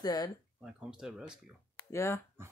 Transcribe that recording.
Like Homestead Rescue. Yeah.